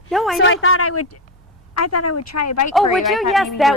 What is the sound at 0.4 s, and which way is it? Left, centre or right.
Speech, left.